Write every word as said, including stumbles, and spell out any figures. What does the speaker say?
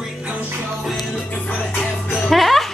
Hè?